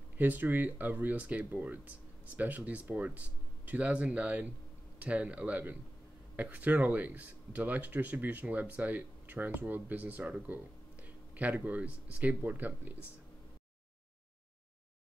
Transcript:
History of Real Skateboards, Specialty Sports, 2009, 10, 11. External links, Deluxe Distribution website, Transworld Business article. Categories, skateboard companies.